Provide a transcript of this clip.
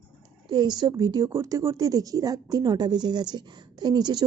তো এইসব ভিডিও করতে করতে দেখি রাত্রি 9টা বেজে গেছে, তাই নিচে।